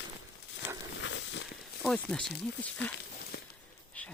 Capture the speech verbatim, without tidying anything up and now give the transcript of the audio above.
Ось наша міточка. Ще.